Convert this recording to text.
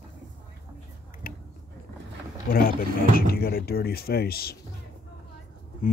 What happened, Magic? You got a dirty face.